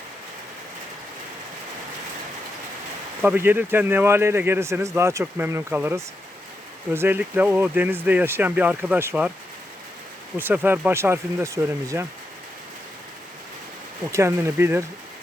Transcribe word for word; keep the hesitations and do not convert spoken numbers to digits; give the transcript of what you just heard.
Tabi gelirken Nevale ile gelirseniz daha çok memnun kalırız. Özellikle o denizde yaşayan bir arkadaş var. Bu sefer baş harfini de söylemeyeceğim. O kendini bilir.